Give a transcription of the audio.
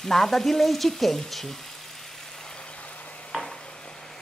Nada de leite quente.